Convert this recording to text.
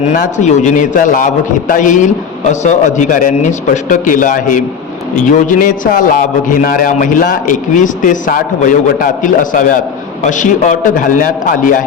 त्यांनाच योजनेचा लाभ घेता येईल, असं अधिकाऱ्यांनी स्पष्ट केलं आहे. योजनेचा लाभ घेणाऱ्या महिला 21 ते 60 वयोगटातील असाव्यात, अशी अट घालण्यात आली आहे.